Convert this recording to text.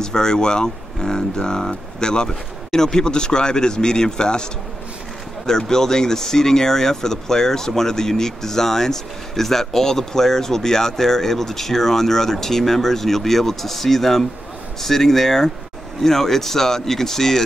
Very well, and they love it. You know, people describe it as medium fast. They're building the seating area for the players, so one of the unique designs is that all the players will be out there able to cheer on their other team members, and you'll be able to see them sitting there. You know, it's you can see.